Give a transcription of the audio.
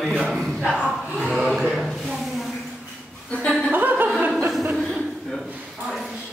Ja. Okay. Ja.